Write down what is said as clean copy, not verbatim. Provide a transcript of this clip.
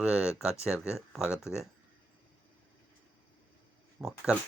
ஒரு காட்சியாக இருக்குது பார்க்கறதுக்கு. மக்கள்.